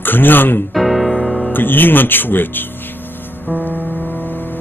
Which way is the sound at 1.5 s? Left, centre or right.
Left.